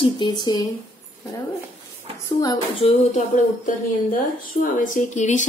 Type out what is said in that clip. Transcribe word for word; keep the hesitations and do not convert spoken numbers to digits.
જીતે છે? બરાબર? શું જોયું હતું આપણે ઉત્તરની અંદર? શું આવે છે? કીડી.